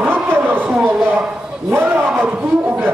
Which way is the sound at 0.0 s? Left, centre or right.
Right.